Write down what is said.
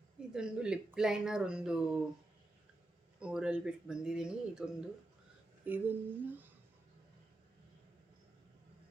ಇದೊಂದು lip liner ಒಂದು ಊರಲ್ಲಿ ಬಿಟ್ಟು ಬಂದಿದ್ದೀನಿ. ಇದನ್ನು.